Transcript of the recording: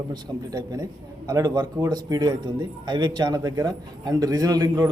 Developments complete అయిపోయినాయి. Already work కూడా speed అవుతుంది. హైవేకి చాలా దగ్గర and regional ring road.